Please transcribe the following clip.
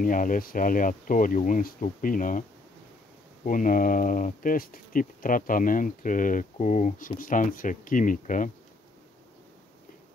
Alese aleatoriu în stupină, un test tip tratament cu substanță chimică.